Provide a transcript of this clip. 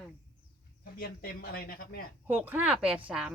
ทะเบียนเต็มอะไรนะครับแม่ 6583